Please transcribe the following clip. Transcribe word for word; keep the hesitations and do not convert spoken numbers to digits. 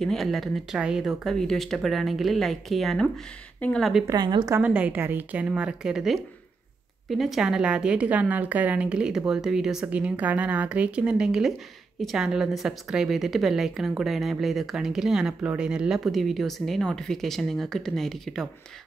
എല്ലാവരും ഒന്ന് ട്രൈ ചെയ്ത് നോക്കുക. വീഡിയോ ഇഷ്ടപ്പെടുകയാണെങ്കിൽ ലൈക്ക് ചെയ്യാനും നിങ്ങളുടെ അഭിപ്രായങ്ങൾ കമൻറ്റായിട്ട് അറിയിക്കാനും മറക്കരുത്. പിന്നെ ചാനൽ ആദ്യമായിട്ട് കാണുന്ന ആൾക്കാരാണെങ്കിൽ ഇതുപോലത്തെ വീഡിയോസൊക്കെ ഇനിയും കാണാൻ ആഗ്രഹിക്കുന്നുണ്ടെങ്കിൽ ഈ ചാനലൊന്ന് സബ്സ്ക്രൈബ് ചെയ്തിട്ട് ബെല്ലൈക്കണും കൂടെ എനേബിൾ ചെയ്ത് വെക്കുകയാണെങ്കിൽ ഞാൻ അപ്ലോഡ് ചെയ്യുന്ന എല്ലാ പുതിയ വീഡിയോസിന്റെയും നോട്ടിഫിക്കേഷൻ നിങ്ങൾക്ക് കിട്ടുന്നതായിരിക്കും കേട്ടോ.